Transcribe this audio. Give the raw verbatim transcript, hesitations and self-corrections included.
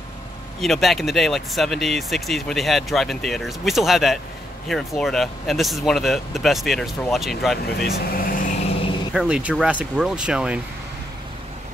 You know, back in the day, like the seventies, sixties, where they had drive-in theaters. We still have that here in Florida, and this is one of the, the best theaters for watching drive-in movies. Apparently Jurassic World showing.